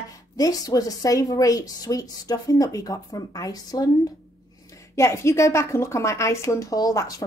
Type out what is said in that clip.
This was a savoury sweet stuffing that we got from Iceland. Yeah, if you go back and look on my Iceland haul, that's from